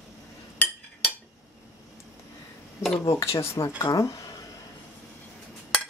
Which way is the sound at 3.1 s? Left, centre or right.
Left.